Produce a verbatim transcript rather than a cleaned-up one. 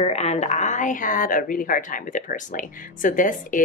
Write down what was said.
And I had a really hard time with it personally. So this is